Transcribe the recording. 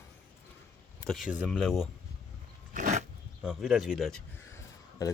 Tak się zemleło. No, widać, widać.